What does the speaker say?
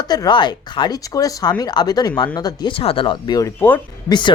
রায় খারিজ করে স্বামীর আবেদনই মান্যতা দিয়েছে আদালত। ব্যুরো রিপোর্ট, বিশ্ব।